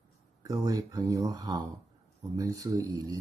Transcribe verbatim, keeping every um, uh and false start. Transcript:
各位朋友好，我们是雨林。